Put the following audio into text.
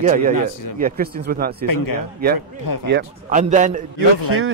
Yeah, Christians with Nazism. Bingo. Yeah. Perfect. Yeah. And then you Lovely.